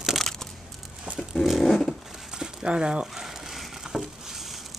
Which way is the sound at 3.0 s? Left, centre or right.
Centre.